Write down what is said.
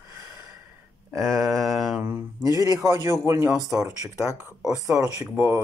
Jeżeli chodzi ogólnie o storczyk, tak? O storczyk, bo